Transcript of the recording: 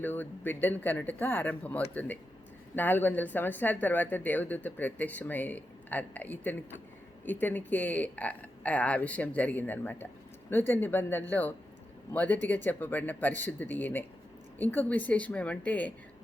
బిడ్డను కనుటతో ఆరంభమవుతుంది. 400 సంవత్సరాల తర్వాత దేవదూత ప్రత్యక్షమై ఇతనికి ఆ విషయం జరిగిందనమాట. నూతన నిబంధనలో మొదటిగా చెప్పబడిన పరిశుద్ధుడు ఈయనే. ఇంకొక విశేషం ఏమంటే,